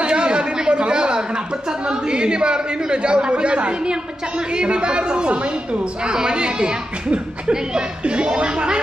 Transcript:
Jalan, ini baru jalan. Kena pecat nanti. Ini udah jauh mau jadi. Ini yang pecat, Mak. Ini baru. Sama itu. Sama itu.